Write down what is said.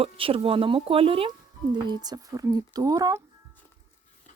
В червоному кольорі. Дивіться, фурнітура.